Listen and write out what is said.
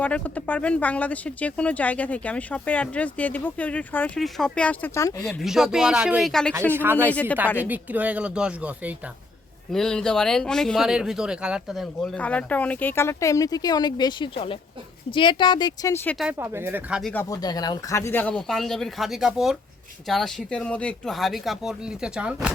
Order করতে পারবেন বাংলাদেশের যে কোনো জায়গা থেকে। আমি শপের অ্যাড্রেস দিয়ে দিব, কেউ যদি সরাসরি শপে আসতে চান, এই যে ভিডিও দেওয়ার শপে এসেও এই কালেকশনগুলো নিয়ে যেতে পারেন। বিক্রি হয়ে গেল 10 গজ। এইটা নিলে নিতে পারেন। সীমারের অনেক সুন্দর। ভিতরে কালারটা দেন, গোল্ডেন। কালারটা অনেক, এই কালারটা এমনি থেকেই অনেক বেশি চলে, যেটা দেখছেন সেটাই পাবেন। এটা খাদি কাপড় দেখেন, এখন খাদি দেখাবো, পাঞ্জাবির খাদি কাপড়। যারা শীতের মধ্যে একটু হাবি কাপড় নিতে চান।